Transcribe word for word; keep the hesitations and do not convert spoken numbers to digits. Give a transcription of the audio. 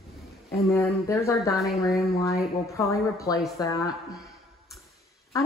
And then there's our dining room light. We'll probably replace that. I